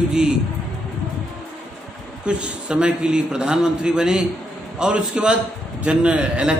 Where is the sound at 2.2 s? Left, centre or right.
Centre.